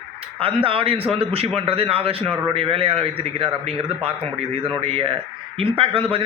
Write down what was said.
அந்த ஆடியன்ஸை வந்து குஷி பண்ணுறது நாகார்ஜுன் அவர்களுடைய வேலையாக வைத்திருக்கிறார் அப்படிங்கிறது பார்க்க முடியுது. இதனுடைய இம்பேக்ட் வந்து பார்த்தீங்கன்னா.